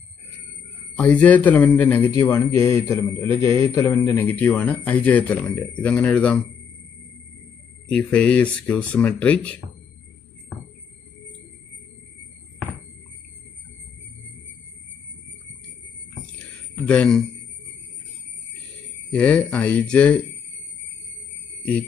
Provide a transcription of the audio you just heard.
I jth എലമെന്റിന്റെ നെഗറ്റീവാണ് J ith element, അല്ലെ J ith എലമെന്റിന്റെ നെഗറ്റീവാണ് I jth element. ഇതെങ്ങനെ എഴുതാം? If A is skew symmetric, then A ij.